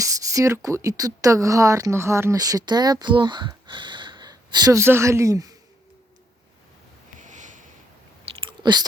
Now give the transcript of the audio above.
Стірку, і тут так гарно, гарно, ще тепло. Що взагалі. Ось.